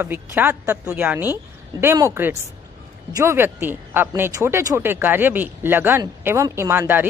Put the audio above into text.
विख्यात तत्वज्ञानी डेमोक्रिटस। जो व्यक्ति अपने छोटे छोटे कार्य भी लगन एवं ईमानदारी।